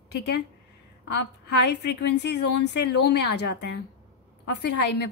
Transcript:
ठीक है, आप high frequency zone से लो में आ जाते हैं और फिर हाई में।